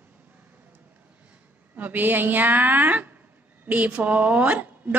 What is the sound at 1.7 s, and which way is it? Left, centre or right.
A woman's voice, right.